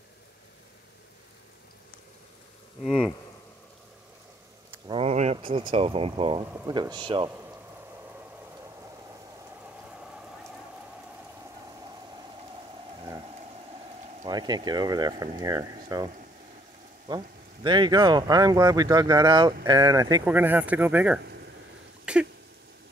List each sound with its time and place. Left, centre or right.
2.8 s speech: centre
4.8 s a sound: right
5.7 s speech: right
14.2 s speech: centre
17.1 s speech: centre
22.0 s a sound: centre